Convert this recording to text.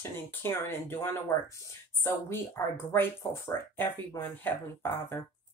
And caring and doing the work. So we are grateful for everyone, Heavenly Father.